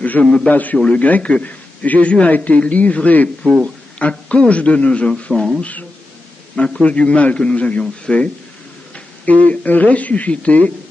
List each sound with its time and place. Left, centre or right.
0.2 s speech: centre
0.5 s a man's voice: left
5.1 s speech: centre
5.6 s a man's voice: left
6.5 s a man's voice: centre
8.9 s speech: left